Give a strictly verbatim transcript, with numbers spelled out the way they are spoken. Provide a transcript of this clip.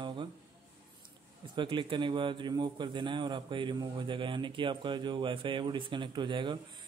होगा। इस पर क्लिक करने के बाद रिमूव कर देना है और आपका ये रिमूव हो जाएगा, यानी कि आपका जो वाईफाई है वो डिस्कनेक्ट हो जाएगा।